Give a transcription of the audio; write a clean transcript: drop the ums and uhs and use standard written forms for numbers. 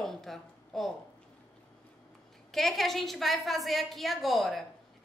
Pronta, ó. O que é que a gente vai fazer aqui agora?